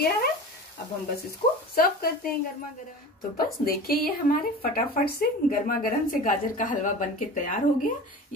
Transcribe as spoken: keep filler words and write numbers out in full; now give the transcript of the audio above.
गया है। अब हम बस इसको सर्व करते हैं गर्मा गर्म। तो बस देखिए ये हमारे फटाफट से गर्मा गर्म से गाजर का हलवा बनके तैयार हो गया।